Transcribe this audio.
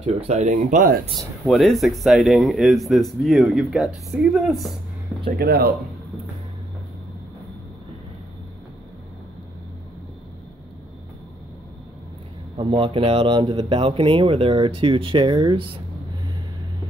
Too exciting, but what is exciting is this view. You've got to see this. Check it out. I'm walking out onto the balcony where there are two chairs.